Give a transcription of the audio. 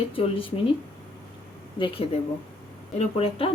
40 minute রেখে দেব। এর ওপরে একটা